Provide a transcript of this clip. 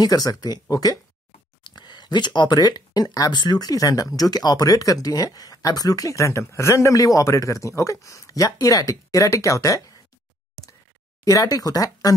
कर सकते। Okay, which operate in absolutely random, जो कि ऑपरेट करती हैं absolutely random, randomly वो ऑपरेट करती हैं। ओके, या इरेटिक, इरेटिक क्या होता है? इरेटिक होता है।